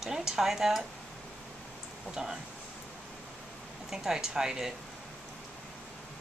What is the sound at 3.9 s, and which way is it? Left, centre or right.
Speech, centre.